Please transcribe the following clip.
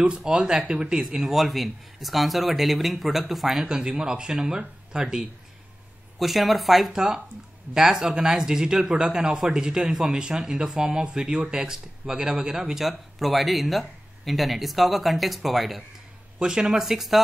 Includes all the activities involve in, इसका answer होगा delivering product to final consumer, option number था D. Question number 5 था dash organize digital product and offer digital information in the form of video, text वगैरह वगैरह which are provided in the internet, इसका होगा context provider. Question number 6 था।